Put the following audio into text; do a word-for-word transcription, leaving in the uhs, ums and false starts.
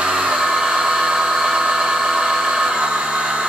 (no speech)